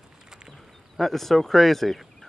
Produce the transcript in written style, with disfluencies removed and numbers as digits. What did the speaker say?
That is so crazy.